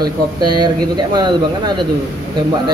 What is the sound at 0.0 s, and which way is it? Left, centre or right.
Speech, centre.